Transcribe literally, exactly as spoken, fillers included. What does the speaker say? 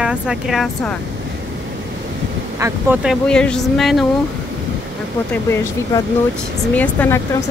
Krása, krása. Ak potrebuješ zmenu, ak potrebuješ vypadnúť z miesta, na ktorom sa